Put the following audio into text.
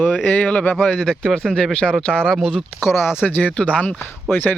তো এই হলো ব্যাপার। এই যে দেখতে পাচ্ছেন যে বেশি আরও চারা মজুত করা আছে, যেহেতু ধান ওই সাইড।